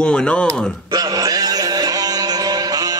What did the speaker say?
Going on?